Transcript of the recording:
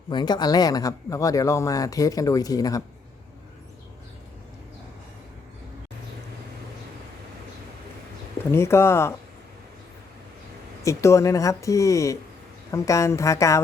เหมือนกับอันแรกนะครับ แล้วก็เดี๋ยวลองมา test กันดูอีกทีนะครับ ตัวนี้ก็ อีกตัวนึงนะครับที่ทำการทากาว